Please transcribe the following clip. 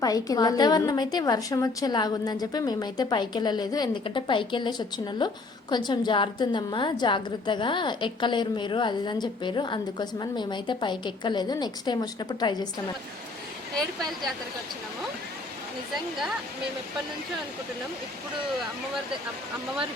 పైకి వాతావరణం అయితే వర్షం వచ్చేలాగుందని చెప్పి మేమైతే పైకి వెళ్ళలేదు. ఎందుకంటే పైకి వెళ్ళేసి వచ్చిన వాళ్ళు కొంచెం జారుతుందమ్మా, జాగ్రత్తగా ఎక్కలేరు మీరు అది ఇది అని చెప్పారు. అందుకోసమని మేమైతే పైకి ఎక్కలేదు. నెక్స్ట్ టైం వచ్చినప్పుడు ట్రై చేస్తాం. ఏడుపాయల జాతరకు వచ్చినాము. నిజంగా మేము ఎప్పటి నుంచో అనుకుంటున్నాం, ఇప్పుడు అమ్మవారి.